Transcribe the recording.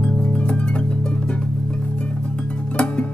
(no speech)